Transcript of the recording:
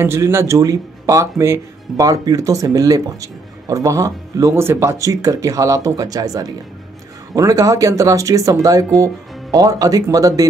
Angelina Jolie पाक में बाढ़ पीड़ितों से मिलने पहुंची और वहां लोगों से बातचीत करके हालातों का जायजा लिया। उन्होंने कहा कि अंतर्राष्ट्रीय समुदाय को और अधिक मदद देने।